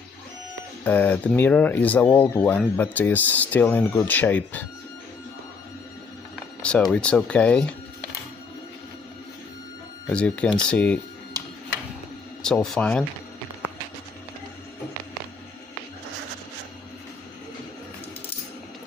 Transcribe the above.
The mirror is an old one, but is still in good shape. So it's okay. As you can see, it's all fine.